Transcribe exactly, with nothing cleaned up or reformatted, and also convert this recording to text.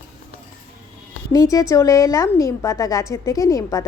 নিচে চলে এলাম নিম পাতা গাছের থেকে নিম পাতা।